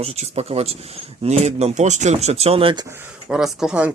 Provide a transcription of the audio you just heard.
Możecie spakować niejedną pościel, przedsionek oraz kochanka.